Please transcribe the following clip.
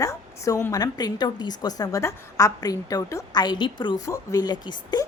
So మనం printout తీసుకొస్తాం కదా, ఆ printout ID proof వీళ్ళకి ఇస్తే.